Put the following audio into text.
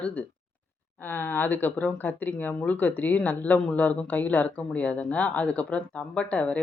வருது. அதுக்கப்புறம் கத்திரிங்க, முள் கத்திரி நல்ல முள்ளாக இருக்கும், கையில் அறுக்க முடியாதுங்க. அதுக்கப்புறம் தம்பட்டை வரை.